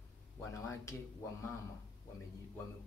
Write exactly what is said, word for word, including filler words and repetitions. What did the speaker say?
Wanawake wa mama wame, wame.